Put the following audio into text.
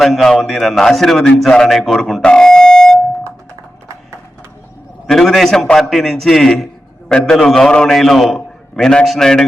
ఆనందంగా ఉంది. నన్ను ఆశీర్వదించాలనే కోరుకుంటా. తెలుగుదేశం పార్టీ నుంచి పెద్దలు గౌరవనీయులు మీనాక్షి నాయుడు.